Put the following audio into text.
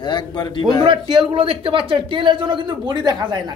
একবার ডিম। বন্ধুরা টেলগুলো দেখতে পাচ্ছেন, টেলের জন্য কিন্তু বডি দেখা যায় না।